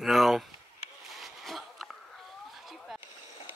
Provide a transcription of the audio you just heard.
No.